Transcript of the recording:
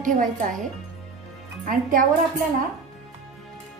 ठेवायचा आहे आणि त्यावर आपल्याला.